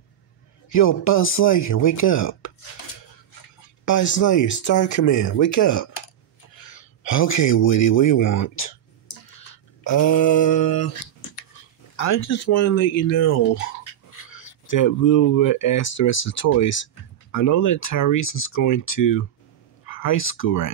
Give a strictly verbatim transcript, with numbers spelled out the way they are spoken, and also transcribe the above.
Yo, Buzz Lightyear, wake up. Buzz Lightyear, Star Command, wake up. Okay, Woody, what do you want? Uh, I just want to let you know that we'll ask the rest of the toys. I know that Tyrese is going to high school right